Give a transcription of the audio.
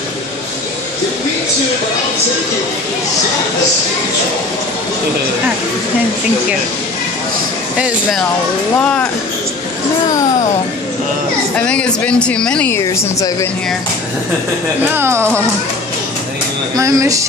Didn't mean to, but I'll take it. Thank you. It has been a lot. No. I think it's been too many years since I've been here. No. My machine.